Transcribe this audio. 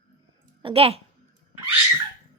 Okay.